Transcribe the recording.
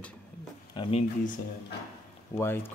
I mean this white.